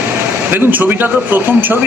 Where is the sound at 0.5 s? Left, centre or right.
Right.